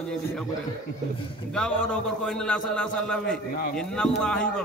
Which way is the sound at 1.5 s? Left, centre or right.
Centre.